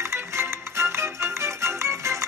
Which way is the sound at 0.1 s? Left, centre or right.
Right.